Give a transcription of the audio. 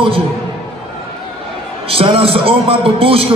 Shout out to all my babushka.